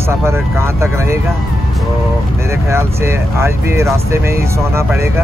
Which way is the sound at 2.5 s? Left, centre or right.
Centre.